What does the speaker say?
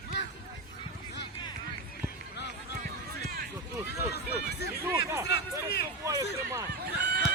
Тут, тут, тут. Ілюха, перед собою тримай.